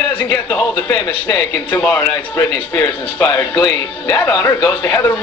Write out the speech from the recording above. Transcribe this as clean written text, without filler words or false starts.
Doesn't get to hold the famous snake in tomorrow night's Britney Spears-inspired Glee. That honor goes to Heather.